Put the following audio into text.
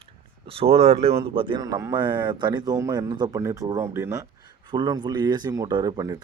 சோலார்லேயே வந்து பார்த்திங்கன்னா நம்ம தனித்துவமாக என்னத்தை பண்ணிகிட்ருக்குறோம் அப்படின்னா full and full AC மோட்டாரே பண்ணிகிட்ருக்கோம்.